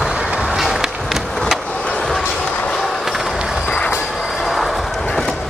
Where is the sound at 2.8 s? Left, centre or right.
Centre.